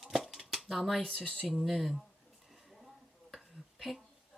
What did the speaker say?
남아있을 수 있는 그 팩?